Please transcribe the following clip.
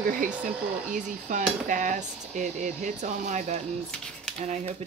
Very simple, easy, fun, fast. It hits all my buttons, and I hope it